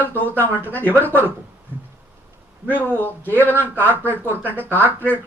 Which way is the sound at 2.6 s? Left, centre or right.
Left.